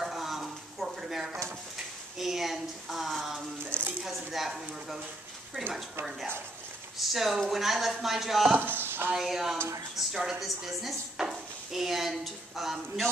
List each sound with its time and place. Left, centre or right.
0.0 s a sound: centre
2.1 s speech: centre
3.7 s a sound: right
4.1 s speech: centre
7.0 s speech: centre
8.5 s speech: right
9.1 s a woman's voice: centre